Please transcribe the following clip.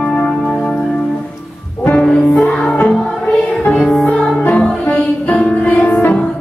Ой, за гори високої вітрець.